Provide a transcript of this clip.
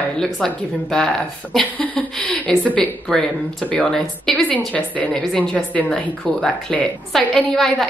It looks like giving birth. It's a bit grim, to be honest. It was interesting. It was interesting that he caught that clip. So anyway, that